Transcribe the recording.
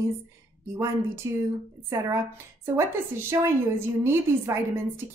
B1, B2, etc. So what this is showing you is you need these vitamins to